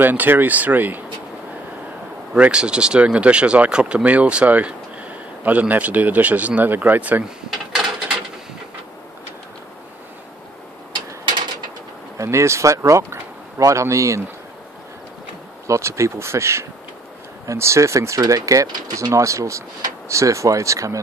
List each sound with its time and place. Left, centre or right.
0.0 s speech: right
2.3 s speech: centre
12.2 s speech: right
15.6 s speech: right